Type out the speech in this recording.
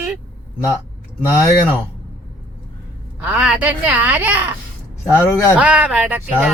നായകനോ? ആ, അതന്നെ. ആരാ? ഷാറൂഖ് ഖാൻ. ആ, വടക്ക്.